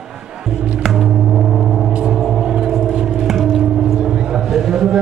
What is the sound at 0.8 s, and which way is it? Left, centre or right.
Gong, centre.